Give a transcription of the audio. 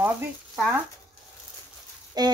tá?